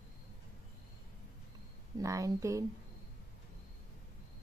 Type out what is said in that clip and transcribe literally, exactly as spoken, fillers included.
nineteen.